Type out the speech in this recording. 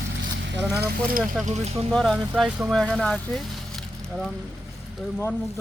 কারণ এখানে পরিবেশটা খুবই সুন্দর। আমি প্রায় সময় এখানে আসি, কারণ ওই মন মুগ্ধ।